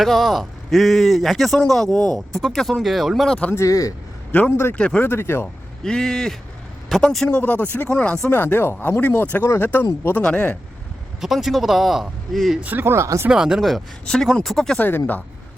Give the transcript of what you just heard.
제가 이 얇게 쏘는 거하고 두껍게 쏘는 게 얼마나 다른지 여러분들께 보여드릴게요. 이 덧방 치는 것보다도 실리콘을 안 쏘면 안 돼요. 아무리 뭐 제거를 했던 뭐든 간에 덧방 친 것보다 이 실리콘을 안 쓰면 안 되는 거예요. 실리콘은 두껍게 써야 됩니다.